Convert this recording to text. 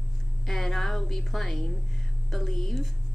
And I will be playing Believe.